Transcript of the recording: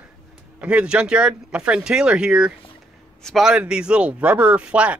I'm here at the junkyard. My friend Taylor here spotted these little rubber flat.